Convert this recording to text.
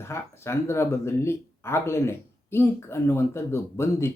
ಸಂದರ್ಭದಲ್ಲಿ ಆಗಲೇ ಇಂಕ್ ಅನ್ನುವಂಥದ್ದು ಬಂದಿತ್ತು.